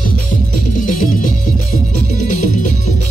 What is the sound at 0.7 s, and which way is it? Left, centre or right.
Music, left.